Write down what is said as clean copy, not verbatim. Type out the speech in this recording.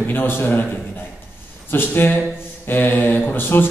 見直しをやらなきゃいけない。そして、この少子。